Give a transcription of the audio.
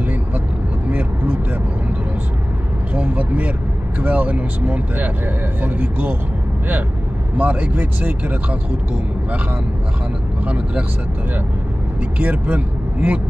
Alleen wat meer bloed hebben onder ons. Gewoon wat meer kwel in onze mond hebben. Voor die goal gewoon. Maar ik weet zeker, het gaat goed komen. Wij gaan het rechtzetten. Die keerpunt moet.